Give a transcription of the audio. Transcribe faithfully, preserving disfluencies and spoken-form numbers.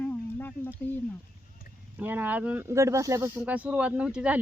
लागला तर येणार. यांना अजून गट बसल्यापासून काय सुरुवात नव्हती झाली.